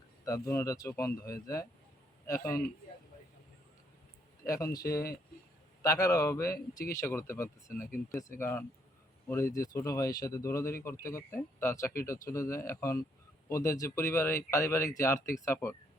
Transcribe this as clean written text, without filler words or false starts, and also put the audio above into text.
তার দোনোটা চোখ অন্ধ হয়ে যায়। এখন এখন সে টাকার অভাবে চিকিৎসা করতে পারতেছে না, কিন্তু কারণ ওর এই যে ছোটো ভাইয়ের সাথে দৌড়াদৌড়ি করতে করতে তার চাকরিটা চলে যায়। এখন ওদের যে পারিবারিক যে আর্থিক সাপোর্ট।